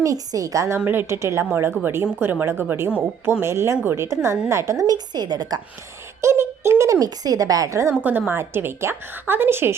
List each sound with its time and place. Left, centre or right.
0.0 s a woman's voice: right
0.9 s a woman's voice: right
4.9 s a woman's voice: right
6.2 s a woman's voice: right
7.0 s a woman's voice: right
8.3 s a woman's voice: right